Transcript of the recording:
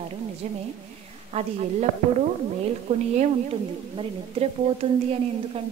నిజమే, అది ఎల్లప్పుడూ మేల్కొనియే ఉంటుంది. మరి నిద్రపోతుంది అని ఎందుకంటారు?